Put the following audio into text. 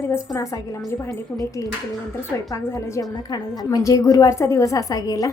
दिवस पण असा गेला, म्हणजे भांडे कुंडे क्लीन केले, नंतर स्वयंपाक झाला, जेवण खाणं झालं, म्हणजे गुरुवारचा दिवस असा गेला.